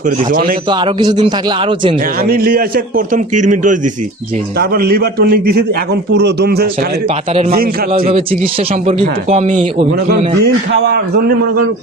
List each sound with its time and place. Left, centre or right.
0.2 s a man's voice: right
0.7 s speech: centre
2.2 s a man's voice: right
8.0 s speech: right
10.4 s a man's voice: right